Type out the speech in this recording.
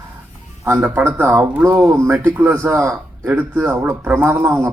அந்த படத்தை அவ்வளோ மெட்டிகுலஸாக எடுத்து அவ்வளோ பிரமாதமாக அவங்க.